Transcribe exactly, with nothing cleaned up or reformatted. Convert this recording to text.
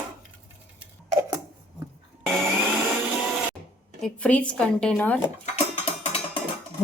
एक fridge container.